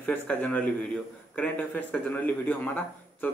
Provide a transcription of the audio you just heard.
Affairs का generally video, current affairs का generally video हमारा।